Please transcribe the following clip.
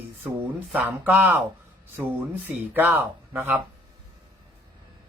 039049 นะครับ